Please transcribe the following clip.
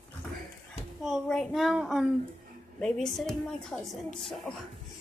Well, right now I'm babysitting my cousin, so.